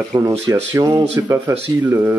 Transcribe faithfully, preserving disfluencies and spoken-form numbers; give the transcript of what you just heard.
Prononciation, c'est pas facile.